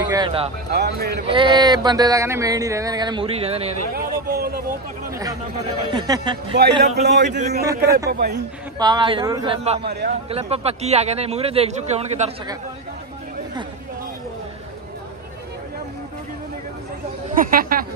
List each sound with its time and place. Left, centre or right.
0.0 s speech: centre
0.7 s speech: right
1.2 s speech: centre
3.9 s speech: right
5.9 s speech: centre
6.5 s speech: right
7.2 s speech: right
7.6 s speech: centre
8.1 s speech: right
8.7 s speech: centre
9.8 s speech: right
10.3 s speech: right
17.4 s speech: right